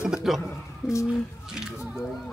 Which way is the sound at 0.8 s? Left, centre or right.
Left.